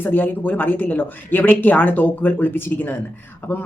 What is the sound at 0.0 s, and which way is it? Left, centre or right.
A woman's voice, left.